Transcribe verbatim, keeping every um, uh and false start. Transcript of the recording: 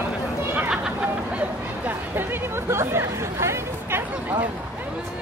早めに戻早めに。